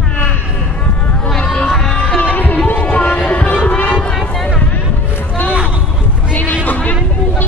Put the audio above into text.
สวัสดีค่ะ ผู้ปกครองคุณพ่อคุณแม่นะคะ ก็ ในนามของบ้านผู้